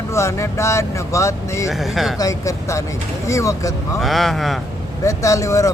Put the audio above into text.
ને દાળ ને ભાત ને એ બીજું કઈ કરતા નહીં એ વખતમાં. હા હા 42 વર્ષ.